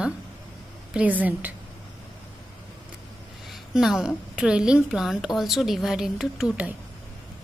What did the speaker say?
Present. Now trailing plant also divided into two types.